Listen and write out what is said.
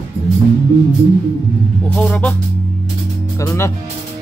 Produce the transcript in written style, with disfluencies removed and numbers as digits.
Uhaw ra ba? Karon na.